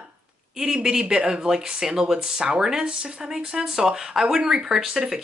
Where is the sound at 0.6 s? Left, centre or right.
Centre.